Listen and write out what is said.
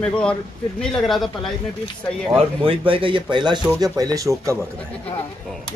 मेरे को और फिर नहीं लग रहा था पलाई में भी सही है। और मोहित भाई का ये पहला शौक है, पहले शौक का बकरा है। हाँ।